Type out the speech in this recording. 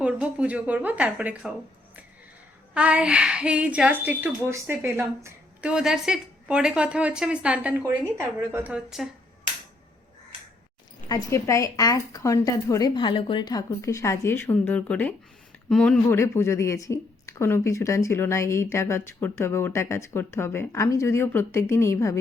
করব, পুজো করব, তারপরে খাবো। আর এই জাস্ট একটু বসতে পেলাম, তো that's it. পরে কথা হচ্ছে, আমি স্নান টান করে নিই, তারপরে কথা হচ্ছে। আজকে প্রায় 1 ঘন্টা ধরে ভালো করে ঠাকুরকে সাজিয়ে সুন্দর করে মন ভরে পুজো দিয়েছি। কোনো পিছুটান ছিল না, এইটা কাজ করতে হবে, ওটা কাজ করতে হবে। আমি যদিও প্রত্যেক দিন এইভাবে।